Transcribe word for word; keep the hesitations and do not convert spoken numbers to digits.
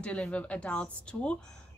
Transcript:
Dealing with adults too.